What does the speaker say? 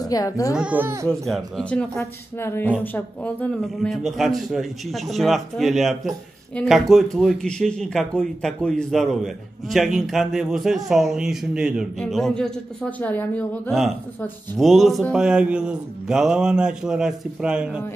O'zgardi. Yuzini ko'rinishi o'zgardi. Ichini qatishlari yumshab qoldi, nima bo'lmayapti. Ichini qatishlar, ichi vaqti kelyapti. Какой твой кишечник, какой такой и здоровье. Ichaging qanday bo'lsa, sog'lig'ing shundaydir deydi. Birinchi очередь da sochlari ham yo'q edi. Sochi chiqib Волосы qoldi. Появились, голова начала расти правильно.